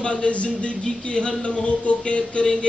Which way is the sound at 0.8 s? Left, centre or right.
Left.